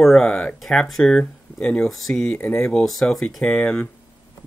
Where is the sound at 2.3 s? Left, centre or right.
Centre.